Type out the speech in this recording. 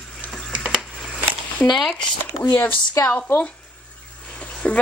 Next, we have Scalpel.